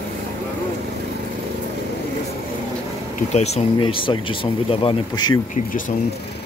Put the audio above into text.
Tutaj są miejsca, gdzie są wydawane posiłki, gdzie są